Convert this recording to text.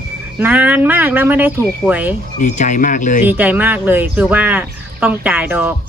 นานมากแล้วไม่ได้ถูกหวย ดีใจมากเลย ดีใจมากเลยคือว่าต้องจ่ายดอก